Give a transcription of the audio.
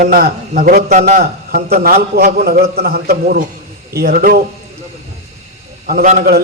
ನಗರೋತ್ಥಾನ ಹಂತ 4 ಹಾಗೂ ನಗರೋತ್ಥಾನ ಹಂತ 3 ಈ ಎರಡೂ ಅನುದಾನಗಳಲ್ಲಿ.